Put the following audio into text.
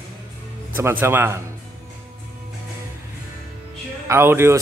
Teman-teman, audio.